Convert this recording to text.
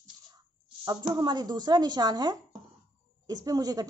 अब जो हमारे दूसरा निशान है इस पे मुझे कटिंग।